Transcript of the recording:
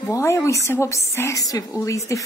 Why are we so obsessed with all these different